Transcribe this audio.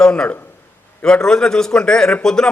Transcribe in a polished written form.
ఉన్నాడు. ఇవాటి రోజున చూసుకుంటే రేపు పొద్దున.